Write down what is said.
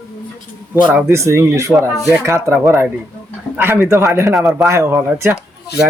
পড়াও দিছে ইংলিশ পড়া, যে খাতরা পড়া এটি। আমি তো পারি না, আমার বাহে হল। আচ্ছা।